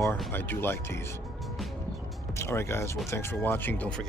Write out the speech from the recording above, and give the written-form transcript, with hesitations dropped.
I do like these. All right, guys. Well, thanks for watching. Don't forget.